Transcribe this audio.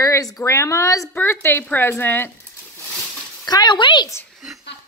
Here is Grandma's birthday present. Kaya, wait!